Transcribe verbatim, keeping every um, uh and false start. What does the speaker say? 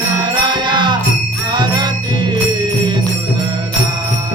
राया आरती तुझला.